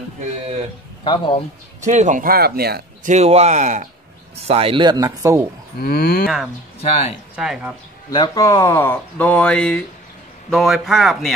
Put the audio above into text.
คือ ครับผม ชื่อของภาพเนี่ย ชื่อว่าสายเลือดนักสู้ งาม ใช่ ใช่ครับ แล้วก็โดยภาพเนี่ย